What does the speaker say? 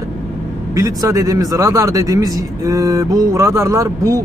Blitza dediğimiz, radar dediğimiz bu radarlar bu.